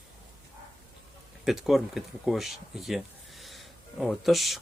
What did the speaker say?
Підкормки також є. От, тож,